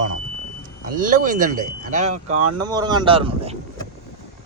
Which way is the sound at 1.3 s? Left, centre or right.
Right.